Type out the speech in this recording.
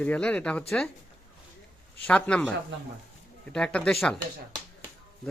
সিরিয়ালের এটা হচ্ছে 7 নাম্বার। 7 নাম্বার। এটা একটা দেশাল। দেশাল।